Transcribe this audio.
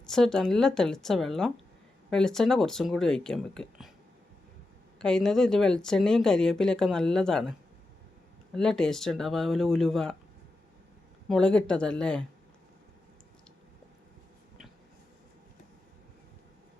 നല്ല തെളിച്ച വെള്ളം, വെളിച്ചെണ്ണ കുറച്ചും കൂടി ഒഴിക്കാൻ വെക്ക്. കഴിയുന്നത് ഇത് വെളിച്ചെണ്ണയും കരിവേപ്പിലൊക്കെ നല്ലതാണ്, നല്ല ടേസ്റ്റ് ഉണ്ടാവും. അതുപോലെ ഉലുവ മുളകിട്ടതല്ലേ.